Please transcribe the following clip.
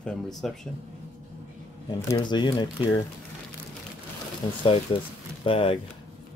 FM reception. And here's the unit here inside this bag.